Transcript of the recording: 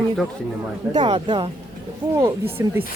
Токсі немає. Да. По 80.